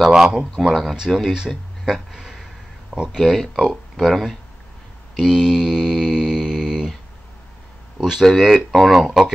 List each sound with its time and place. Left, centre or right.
0.0 s speech: centre
0.9 s speech: centre
5.1 s mantra: centre
8.0 s speech: centre